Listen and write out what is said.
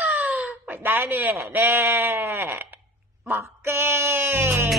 មិនដែរនេះណែបោះគេ។